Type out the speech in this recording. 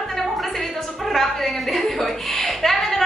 Tenemos un recibito súper rápido en el día de hoy. Realmente no.